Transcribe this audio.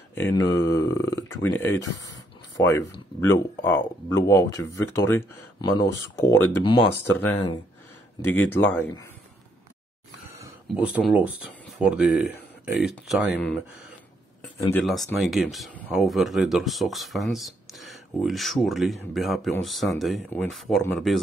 In a 28-5 blowout victory, Manoah scored the most run the line. Boston lost for the eighth time in the last 9 games. However, Red Sox fans will surely be happy on Sunday when former